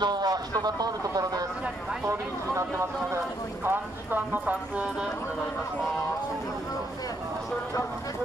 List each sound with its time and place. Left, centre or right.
0.0 s speech: right
2.0 s speech: right
3.6 s speech: right